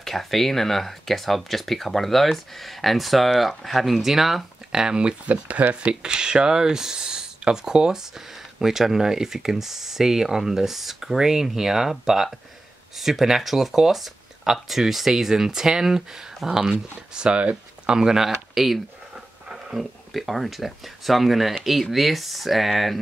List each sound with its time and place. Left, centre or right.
0.0 s speech: centre
4.7 s speech: right
5.2 s speech: right
17.8 s a sound: centre
19.8 s speech: centre